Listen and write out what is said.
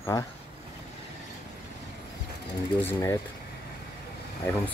Cá. Uns 12 metros. Aí vamos.